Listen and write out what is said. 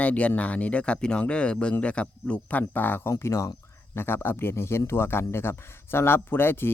ในเดือนหน้านี้เด้อครับพี่น้องเด้อเบิ่งเด้อครับลูกพันธุ์ปลาของพี่น้องนะครับอัปเดตให้เห็นทั่วกันเด้อครับสำหรับผู้ใดที่